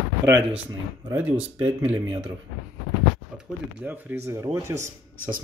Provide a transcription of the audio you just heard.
Радиусный. Радиус 5 мм. Подходит для фрезы Rotis со